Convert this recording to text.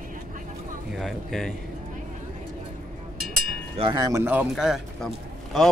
Rồi ok. Rồi hai mình ôm cái ôm.